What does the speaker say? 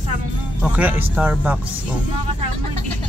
Kasama mo. O kaya Starbucks. Oh. Mga kasama mo, hindi.